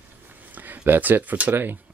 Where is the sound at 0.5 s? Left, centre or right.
Right.